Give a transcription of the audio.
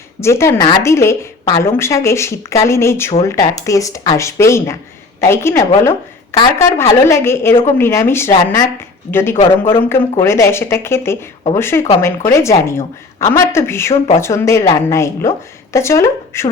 যেটা না দিলে পালং শাকে শীতকালীন এই ঝোলটার টেস্ট আসবেই না, তাই কি না বলো? কার কার ভালো লাগে এরকম নিরামিষ রান্না যদি গরম গরম কেউ করে দেয় সেটা খেতে, অবশ্যই কমেন্ট করে জানিও। আমার তো ভীষণ পছন্দের রান্না এগুলো। তা চলো শুরু।